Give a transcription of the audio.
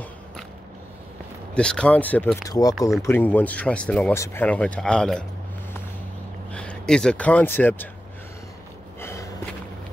This concept of tawakkul and putting one's trust in Allah subhanahu wa ta'ala is a concept.